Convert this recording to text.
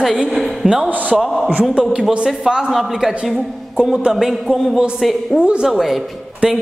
Aí não só junta o que você faz no aplicativo, como também como você usa o app. Tem